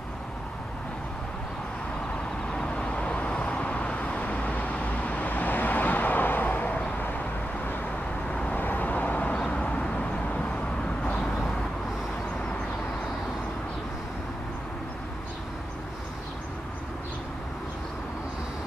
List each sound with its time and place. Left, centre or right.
2.5 s vehicle: centre
8.3 s vehicle: centre
8.5 s vehicle: left